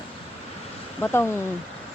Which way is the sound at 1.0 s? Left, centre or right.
Centre.